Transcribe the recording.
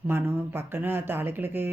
మనం పక్కన తాలికలకి.